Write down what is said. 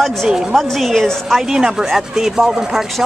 Mugsy. Mugsy is ID number at the Baldwin Park Shelter.